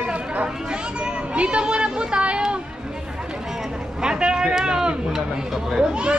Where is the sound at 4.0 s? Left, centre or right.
Right.